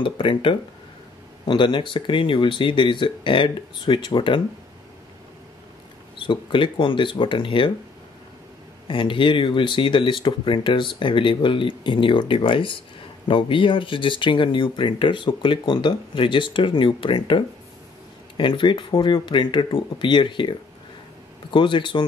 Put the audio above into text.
The printer. On the next screen you will see there is a add switch button. So click on this button here, and here you will see the list of printers available in your device. Now we are registering a new printer, so click on the register new printer and wait for your printer to appear here. Because it's on